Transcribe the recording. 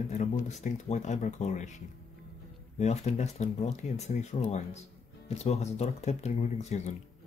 And a more distinct white eyebrow coloration. They often nest on rocky and sandy shorelines. Its bill has a dark tip during breeding season.